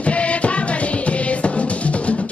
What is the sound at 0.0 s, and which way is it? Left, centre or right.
Music, left.